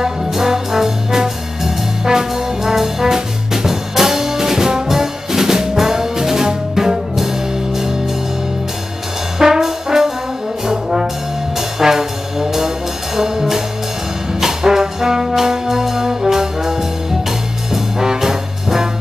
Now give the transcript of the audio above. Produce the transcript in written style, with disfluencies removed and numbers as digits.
(no speech)